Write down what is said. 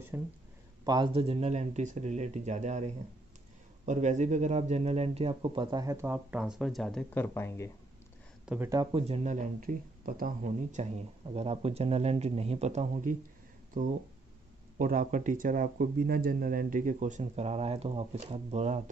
Question pass the journal entry से related ज़्यादा आ रहे हैं। और वैसे भी अगर आप जर्नल एंट्री आपको पता है तो आप ट्रांसफ़र ज़्यादा कर पाएंगे। तो बेटा आपको जर्नल एंट्री पता होनी चाहिए। अगर आपको जर्नल एंट्री नहीं पता होगी तो और आपका टीचर आपको बिना जर्नल एंट्री के क्वेश्चन करा रहा है तो आपके साथ बड़ा।